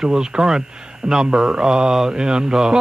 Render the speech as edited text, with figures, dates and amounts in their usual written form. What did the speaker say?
To his current number.